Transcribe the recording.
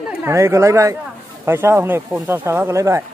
हनै गोलायबाय फैसा, हनै 50 थाखा गोलायबाय।